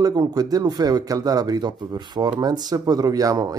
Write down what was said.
Comunque Deulofeu e Caldara per i top performance. Poi troviamo